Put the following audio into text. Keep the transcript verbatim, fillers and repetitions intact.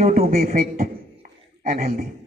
To be fit and healthy.